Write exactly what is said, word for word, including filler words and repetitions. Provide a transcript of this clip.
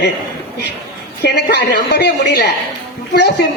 எனக்கு அது நம்பவே முடியல. இவ்வளோ.